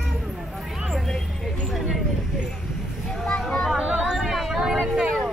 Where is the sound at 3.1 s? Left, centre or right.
Centre.